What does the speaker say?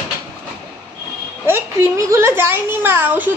এই কৃমিগুলো যায়নি মা, ওষুধ।